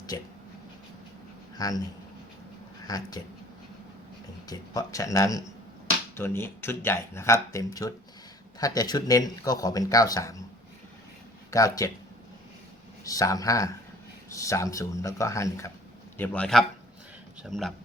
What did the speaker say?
7 51 57 17 เพราะฉะนั้นตัวนี้ชุดใหญ่นะครับ เต็มชุด ถ้าจะชุดเน้นก็ขอเป็น 93 97 35 30 แล้วก็ 51 ครับ เรียบร้อยครับสำหรับ